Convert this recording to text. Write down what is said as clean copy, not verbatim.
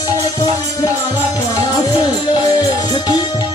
কণ্ঠে মালা পরায়ে দিল রে। দেখি।